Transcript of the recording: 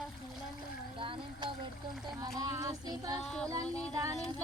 దానింట్లో పెడుతుంటే మన ఆస్తి పాస్తులన్నీ దానింట్లో.